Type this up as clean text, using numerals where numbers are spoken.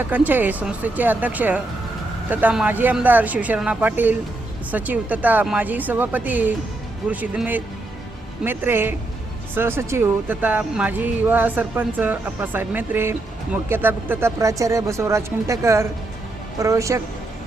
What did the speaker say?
कंचे, संस्थेचे अध्यक्ष तथा माजी आमदार शिवशरणा पाटील, सचिव तथा माजी सभापती गुरुसिद्ध मेत्रे, सहसचिव तथा माजी युवा सरपंच अप्पासाहेब मेत्रे, मुख्याध्यापक तथा प्राचार्य बसवराज कुमठेकर, प्रवेशक.